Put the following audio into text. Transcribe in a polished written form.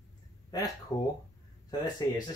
That's cool. So let's see, is this